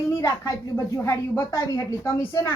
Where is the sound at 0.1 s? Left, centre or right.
Centre.